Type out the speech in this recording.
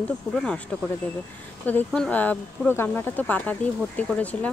কিন্তু পুরো নষ্ট করে দেবে। তো দেখুন পুরো গামলাটা তো পাতা দিয়ে ভর্তি করেছিলাম।